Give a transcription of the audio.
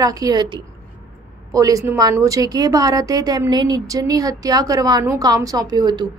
રાખી હતી. પોલીસનું માનવું છે કે ભારતે તેમને નિજ્જરની હત્યા કરવાનું કામ સોંપ્યું હતું.